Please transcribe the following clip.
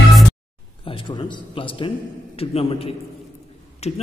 Hi students, class 10 trigonometry.